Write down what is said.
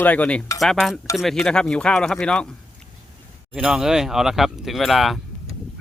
ได้ก่อนนี่ป้าป้าขึ้นเวทีแล้วครับ หิวข้าวแล้วครับพี่น้อง พี่น้องเอ้ยเอาละครับ ถึงเวลา